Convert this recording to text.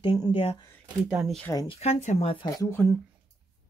Denken, der geht da nicht rein. Ich kann es ja mal versuchen.